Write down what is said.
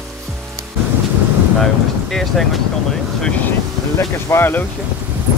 Nou jongens, het eerste hengeltje kan erin. Zoals je ziet, een lekker zwaar loodje.